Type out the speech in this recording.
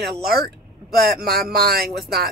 Alert, but my mind was not